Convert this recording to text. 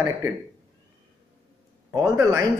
Connected. All the lines.